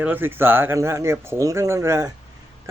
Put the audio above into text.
เราศึกษากันฮะเนี่ยผงทั้งนั้นนะ